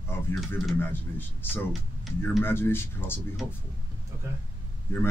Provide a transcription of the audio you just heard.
Of your vivid imagination. So your imagination can also be hopeful. Okay. Your